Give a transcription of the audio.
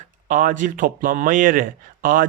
Acil toplanma yeri,